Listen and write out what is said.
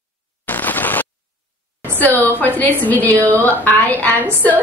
So for today's video, I am so